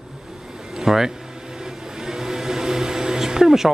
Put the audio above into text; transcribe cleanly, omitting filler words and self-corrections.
All right. It's pretty much all.